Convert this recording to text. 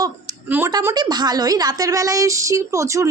মোটামুটি ভালোই। রাতের বেলায় এসেছি, প্রচুর।